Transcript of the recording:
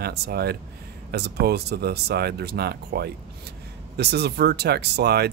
That side, as opposed to the side there's not quite. This is a Vertec slide.